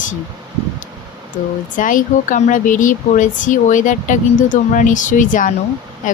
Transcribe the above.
তো যাই হোক, আমরা বেরিয়ে পড়েছি। ওয়েদারটা কিন্তু তোমরা নিশ্চয়ই জানো।